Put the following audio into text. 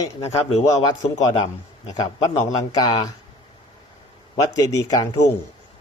นะครับ หรือว่าวัดซุ้มกอดำนะครับ วัดหนองลังกา วัดเจดีย์กลางทุ่ง